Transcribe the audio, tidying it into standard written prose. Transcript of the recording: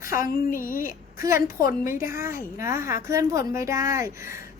ครั้งนี้เคลื่อนพลไม่ได้นะคะ เคลื่อนพลไม่ได้